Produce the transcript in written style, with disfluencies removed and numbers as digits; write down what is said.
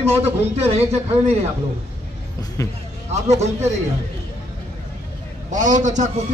बहुत घूमते रहे, एक जगह खड़े नहीं रहे आप लोग घूमते रहिए। बहुत अच्छा कुश्ती।